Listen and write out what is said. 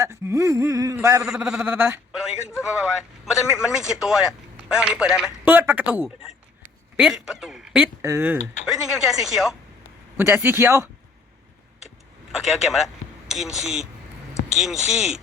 ไปไปไปไปไปไป ไปตรงนี้ก็ไปไปไปมันมีกี่ตัวเนี่ยไปห้องนี้เปิดได้ไหม เปิดประตู ปิด ประตู ปิด เออ เฮ้ยนี่กุญแจสีเขียว กุญแจสีเขียว โอเคเอาเก็บมาแล้ว green key green key.